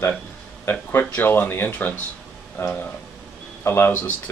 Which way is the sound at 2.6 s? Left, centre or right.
Left.